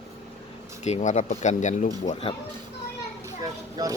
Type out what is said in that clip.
เก่งว่ารับประกันยันลูกบวชครับ